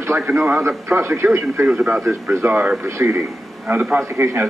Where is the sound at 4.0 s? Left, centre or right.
Right.